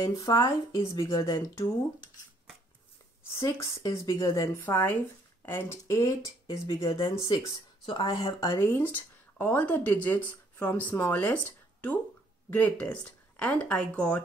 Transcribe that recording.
Then 5 is bigger than 2, 6 is bigger than 5 and 8 is bigger than 6. So I have arranged all the digits from smallest to greatest and I got.